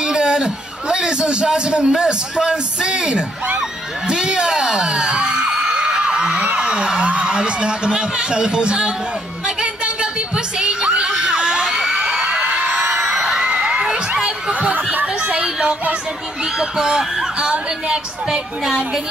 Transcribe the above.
And ladies and gentlemen, Miss Francine Diaz! Ayan, halos lahat ng mga cellphones mo. Magandang gabi po sa inyong lahat. First time ko po dito sa Ilocos at hindi ko po in-expect na ganito.